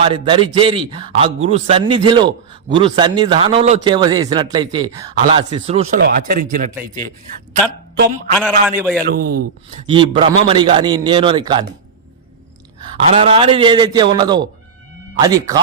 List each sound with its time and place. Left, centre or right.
0.0 s speech: centre
8.4 s a man's voice: centre
9.1 s speech: right
9.8 s speech: centre
13.1 s speech: centre